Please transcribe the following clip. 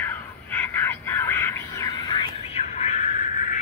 And are so happy you're finally awake.